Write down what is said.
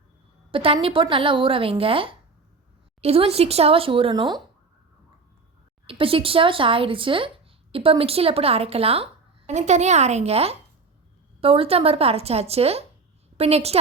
இப்போ தண்ணி போட்டு நல்லா ஊற வைங்க. இதுவும் 6 ஹவர்ஸ் ஊறணும். இப்போ 6 ஹவர்ஸ் ஆயிடுச்சு. இப்போ மிக்சியில் போட்டு அரைக்கலாம். தனித்தனியாக அரைங்க. இப்போ உளுத்தம்பருப்பு அரைச்சாச்சு. இப்போ நெக்ஸ்ட்டு.